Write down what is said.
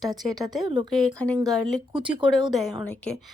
আছে এটাতে। লোকে এখানে গার্লিক কুচি করেও দেয় অনেকে।